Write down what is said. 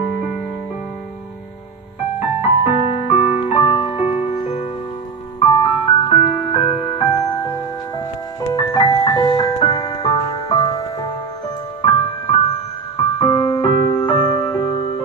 (no speech)